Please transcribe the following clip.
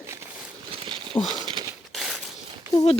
О, погода.